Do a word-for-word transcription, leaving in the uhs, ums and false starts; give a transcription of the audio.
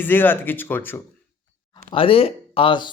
ఈజీగా అతికించుకోవచ్చు. అదే ఆ.